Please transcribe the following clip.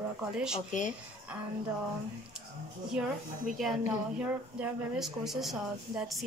College. Okay. And here we can here there are various courses that